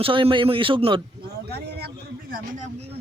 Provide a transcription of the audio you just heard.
Unsa may imong isugnod? Mao gani na ang problema mo na ang.